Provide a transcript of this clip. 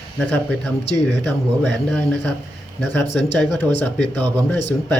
นะครับ ไปทำจี้หรือทำหัวแหวนได้นะครับ สนใจก็โทรศัพท์ติดต่อผมได้